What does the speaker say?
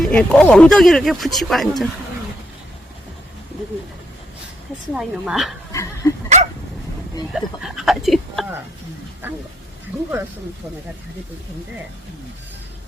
예, 꼭 엉덩이를 이렇게 붙이고 앉아. 누구 혜순아 이놈아. 아니. 딴 거, 다른 거였으면 더 내가 잘해볼 텐데.